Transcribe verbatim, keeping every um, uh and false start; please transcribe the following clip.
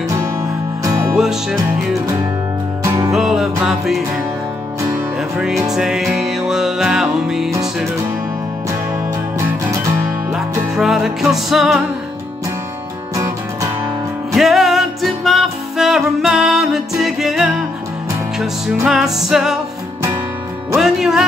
I worship you with all of my being. Every day you allow me to. Like the prodigal son, yeah, I did my fair amount of digging. I cursed you myself when you had.